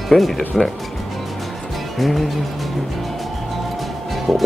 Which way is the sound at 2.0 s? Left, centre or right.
Centre.